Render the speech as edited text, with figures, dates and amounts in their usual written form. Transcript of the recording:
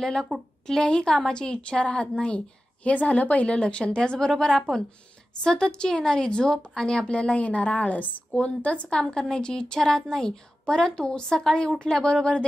आपल्याला कुठल्याही कामाची इच्छा राहत नाही. हे झालं पहिलं लक्षण. त्याचबरोबर आपण सततची येणारी झोप आणि आपल्याला येणारा आळस, कोणतंच काम करण्याची इच्छा राहत नाही. परंतु सकाळी उठल्याबरोबर.